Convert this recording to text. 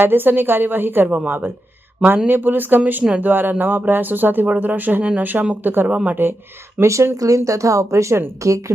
કાયદેસરની કાર્યવાહી કરવામાં આવેલ. માનનીય પોલીસ કમિશનર દ્વારા નવા પ્રયાસો સાથે વડોદરા શહેરને નશામુક્ત કરવા માટે મિશન ક્લીન તથા ઓપરેશન.